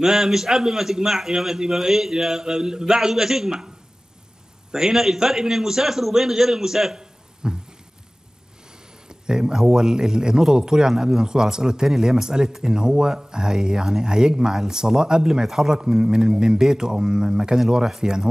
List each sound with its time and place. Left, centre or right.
0.0 s speech: centre
9.1 s speech: centre